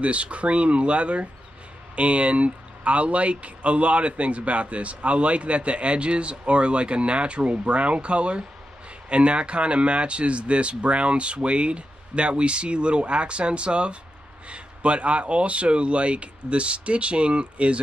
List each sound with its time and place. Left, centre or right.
0.0 s speech: right